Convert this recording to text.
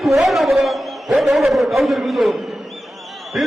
ஓடுறா முதல்ல. போட்ட அப்புறம் டவுசர் கிழிச்சு.